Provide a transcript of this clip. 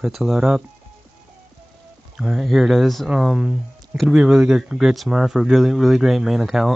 For it to load up. Alright, here it is. It could be a really great Smurf or really, really great main account.